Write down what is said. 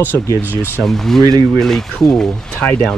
Also gives you some really, really cool tie down.